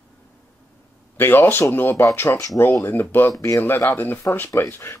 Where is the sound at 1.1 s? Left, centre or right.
Left.